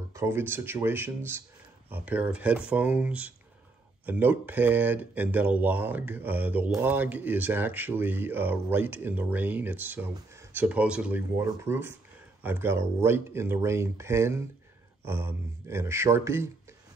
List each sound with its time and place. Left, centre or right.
0.1 s speech: centre